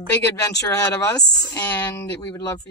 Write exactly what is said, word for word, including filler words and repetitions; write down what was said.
Big adventure ahead of us, and we would love for